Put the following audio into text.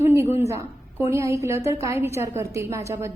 निघून जा. कोणी ऐकलं तर काय विचार करतील माझ्याबद्दल?